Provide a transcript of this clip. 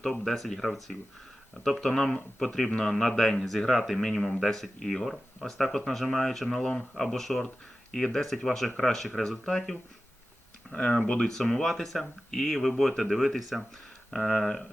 Топ-10 гравців. Тобто нам потрібно на день зіграти мінімум 10 ігор, ось так от нажимаючи на лонг або шорт, і 10 ваших кращих результатів будуть сумуватися, і ви будете дивитися.